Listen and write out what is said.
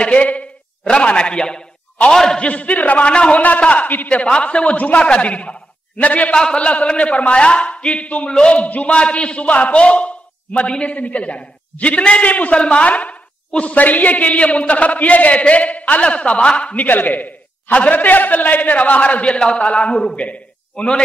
के रवाना किया। और जिस दिन रवाना होना था, इत्तेफाक से वो जुमा का दिन था। नबी पाक सल्लल्लाहु अलैहि वसल्लम ने फरमाया कि तुम लोग जुमा की सुबह को मदीने से निकल जाना। जितने भी मुसलमान उस सरिये के लिए मुंतखब किए गए थे, अलग सबाह निकल गए। हजरत अब्दुल्लाह इब्न रवाहा रजी अल्लाह तआला अन्हु रुक गए। उन्होंने।